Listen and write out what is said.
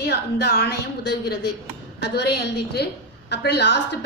இந்த ஆணையம் உதவுகிறது. அதுவரை எழுதிட்டு அப்புறம் லாஸ்ட்.